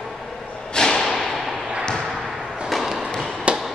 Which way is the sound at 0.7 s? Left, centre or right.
Centre.